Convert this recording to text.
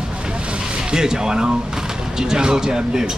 你会食完哦，真正好食，对毋对？